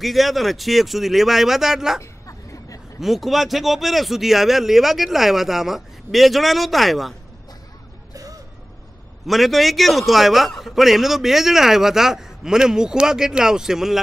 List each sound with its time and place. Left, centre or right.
0.0 s a man's voice: centre
2.0 s a sound: left
3.0 s a man's voice: centre
8.1 s music: right
9.2 s a man's voice: centre